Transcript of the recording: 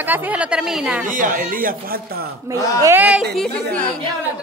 Casi se lo termina. Elías, falta. ¡Ey, sí!